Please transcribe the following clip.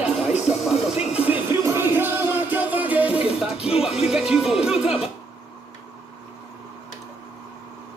Ai, safada. Tem sempre um hit. Porque tá aqui no aplicativo, no trabalho.